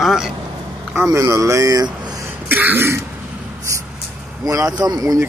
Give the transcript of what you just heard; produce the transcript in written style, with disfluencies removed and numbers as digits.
I'm in the land. When you